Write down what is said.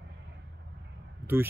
Durch